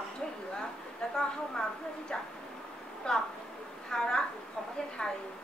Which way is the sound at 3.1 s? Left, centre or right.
Centre.